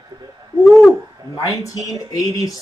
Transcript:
Woo! 1986.